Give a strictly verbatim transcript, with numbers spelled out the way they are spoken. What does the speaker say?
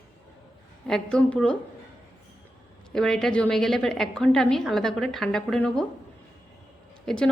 একদম পুরো। এবার এটা জমে গেলে এবার এক ঘন্টা আমি আলাদা করে ঠান্ডা করে নেবো। এর জন্য।